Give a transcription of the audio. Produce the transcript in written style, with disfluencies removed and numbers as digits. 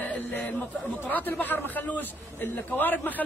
مطرات البحر ما خلوش، القوارب ما.